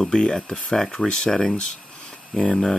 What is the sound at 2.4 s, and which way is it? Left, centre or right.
Speech, centre.